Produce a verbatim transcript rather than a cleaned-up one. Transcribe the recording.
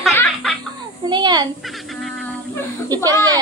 Ano yan? Chichirya.